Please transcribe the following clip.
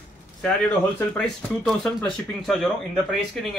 சாரியோட wholesale price 2000 plus shipping charge வரும். இந்த பிரைஸ்க்கு நீங்க